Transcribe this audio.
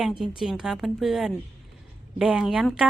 งจริงๆค่ะเพื่อนๆ แดงยันก้